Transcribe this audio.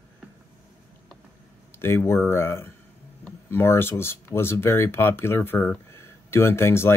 They were, Mars was very popular for doing things like